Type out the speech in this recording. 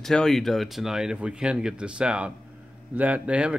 Tell you, though, tonight, if we can get this out, that they have a